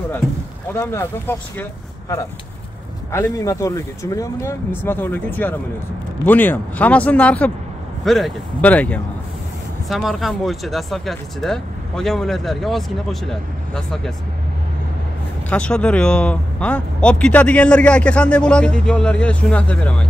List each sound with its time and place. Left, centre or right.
0.7 s speech: centre
15.5 s speech: centre